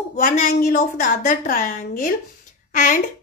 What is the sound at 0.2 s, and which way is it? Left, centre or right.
A woman's voice, left.